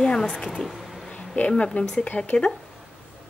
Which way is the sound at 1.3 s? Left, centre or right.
Left.